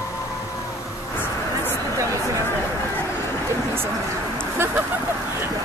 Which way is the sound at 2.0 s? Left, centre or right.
Right.